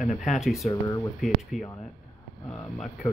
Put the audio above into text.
An Apache server with PHP on it. I've coded.